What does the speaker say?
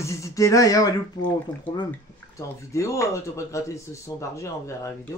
Si t'étais là, hier, elle est où ton problème? T'es en vidéo, t'as pas gratté ce son d'argent envers la vidéo.